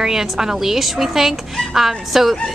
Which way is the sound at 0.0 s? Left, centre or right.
Centre.